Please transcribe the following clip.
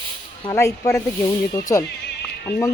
मला इथपर्यंत घेऊन येतो, चल. आणि मग.